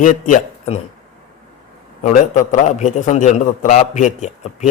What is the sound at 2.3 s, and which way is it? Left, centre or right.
A man's voice, left.